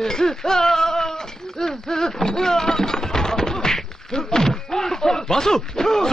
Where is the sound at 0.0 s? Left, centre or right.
Centre.